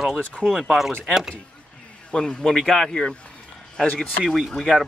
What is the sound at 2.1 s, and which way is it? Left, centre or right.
Speech, centre.